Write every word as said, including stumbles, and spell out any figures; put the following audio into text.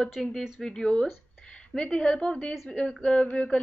Watching these videos. With the help of these uh, uh,